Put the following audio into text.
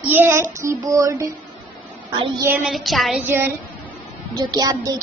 ये है कीबोर्ड और ये मेरे चार्जर जो कि आप देख।